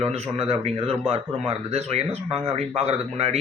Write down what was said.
வந்து சொன்னது அப்படிங்கிறது ரொம்ப அற்புதமாக இருந்தது. ஸோ என்ன சொன்னாங்க அப்படின்னு பார்க்குறதுக்கு முன்னாடி.